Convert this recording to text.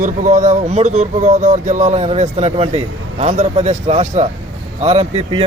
ఉమ్మడి తూర్పుగోదావరి జిల్లాలో నిర్వహిస్తున్నటువంటి ఆంధ్రప్రదేశ్ రాష్ట్ర ఆర్ఎంపీ